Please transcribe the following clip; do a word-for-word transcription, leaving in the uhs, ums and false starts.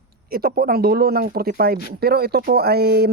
Ito po ng dulo ng forty-five. Pero ito po ay